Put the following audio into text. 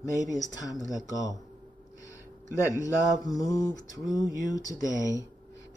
Maybe it's time to let go. Let love move through you today.